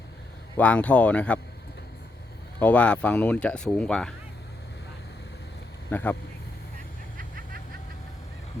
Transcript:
วางท่อนะครับ เพราะว่าฝั่งนู้นจะสูงกว่า นะครับ